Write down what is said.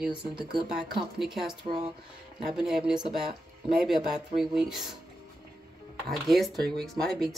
Using the Goodbye Company castor oil, and I've been having this about maybe about 3 weeks. I guess 3 weeks, might be.